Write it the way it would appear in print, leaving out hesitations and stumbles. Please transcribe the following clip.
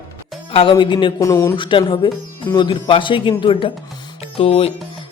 আগামী দিনে কোনো অনুষ্ঠান হবে, নদীর পাশেই কিন্তু এটা। তো।